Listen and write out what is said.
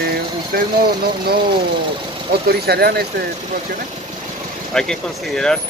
¿Ustedes no autorizarían este tipo de acciones? Hay que considerar.